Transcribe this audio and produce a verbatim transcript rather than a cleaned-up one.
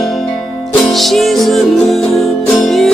沈む。